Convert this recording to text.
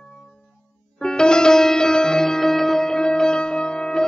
(no speech)